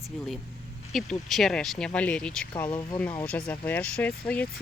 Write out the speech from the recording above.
Цвіли. І тут черешня Валерій Чкалов, вона вже завершує своє.